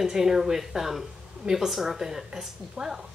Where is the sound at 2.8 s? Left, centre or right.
Right.